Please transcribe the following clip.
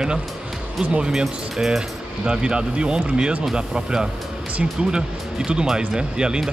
Os movimentos da virada de ombro mesmo, da própria cintura e tudo mais, né? E além da